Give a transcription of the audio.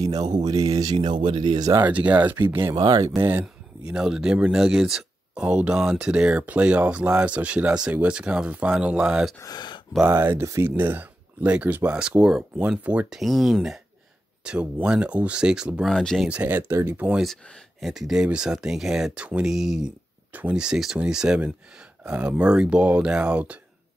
You know who it is. You know what it is. All right, you guys, peep game. All right, man. You know, the Denver Nuggets hold on to their playoff lives, or should I say Western Conference final lives, by defeating the Lakers by a score of 114-106. LeBron James had 30 points. Anthony Davis, I think, had 20, 26, 27. Murray balled out.